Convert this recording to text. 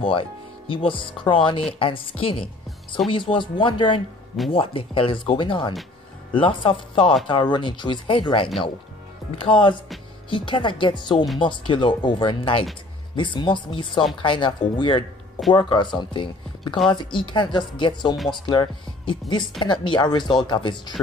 Boy. He was scrawny and skinny, so he was wondering what the hell is going on. Lots of thought are running through his head right now, because he cannot get so muscular overnight. This must be some kind of weird quirk or something, because he can't just get so muscular. This cannot be a result of his